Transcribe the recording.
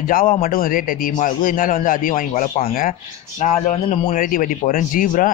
Java மட்டும் கொஞ்சம் rate அதிகமாக இருக்கும், இதனால வந்து அதையும் வாங்கி வளர்ப்பாங்க. நான் அதை வந்து இந்த 3 வெரைட்டி பற்றி போகிறேன். ஜீப்ரா,